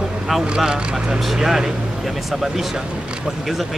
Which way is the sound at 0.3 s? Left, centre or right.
Centre.